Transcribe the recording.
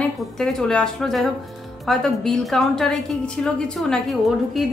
কোত্থেকে চলে আসলো। যাই হোক, হয়তো বিল কাউন্টারে কি ছিল কিছু, নাকি ও ঢুকিয়ে।